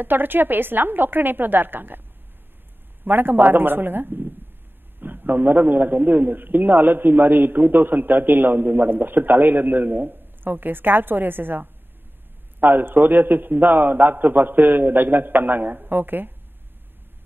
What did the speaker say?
தொடர்ச்சியா பேசலாம். டாக்டர் இணைப்பில் தான் இருக்காங்க. வணக்கம் பாரதி, சொல்லுங்க. மேடம், எனக்கு வந்து இந்த ஸ்கின் அலர்ஜி மாதிரி 2013 வந்து மேடம், ஃபர்ஸ்ட் தலையில இருந்ததுங்க. Okay, scalp சோரியாசிஸா? அது சோரியாசிஸ் தான் டாக்டர் ஃபர்ஸ்ட் டயக்னோஸ் பண்ணாங்க. ஓகே.